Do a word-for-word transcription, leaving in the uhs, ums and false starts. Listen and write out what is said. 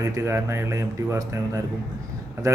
സാഹിത്യകാരനായുള്ള M T Vasudevan നായർക്കും. അദ്ദേഹം.